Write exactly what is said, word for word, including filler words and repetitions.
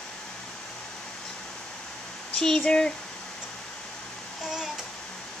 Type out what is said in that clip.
Cheeser.